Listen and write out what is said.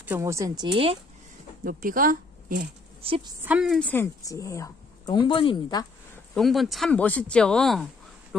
6.5cm, 높이가 13cm예요. 롱본입니다. 롱본 참 멋있죠?